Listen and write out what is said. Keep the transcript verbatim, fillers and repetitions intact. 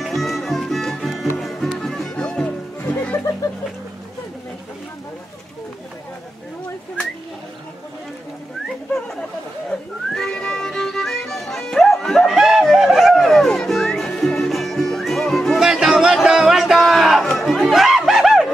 ¡Vuelta, vuelta, vuelta!